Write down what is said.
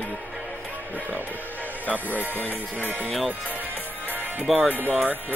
Probably copyright claims and everything else. The bar.